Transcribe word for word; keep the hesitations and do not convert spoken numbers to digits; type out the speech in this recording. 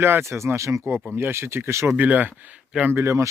З нашим копом. Я ще тільки що біля, прямо біля машини.